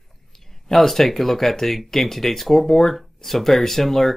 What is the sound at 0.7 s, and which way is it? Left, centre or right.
Speech, centre.